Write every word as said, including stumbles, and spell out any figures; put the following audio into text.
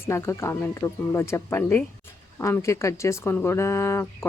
నాకు కామెంట్ రూపంలో చెప్పండి. ఆమెకి కట్ చేసుకొని కూడా.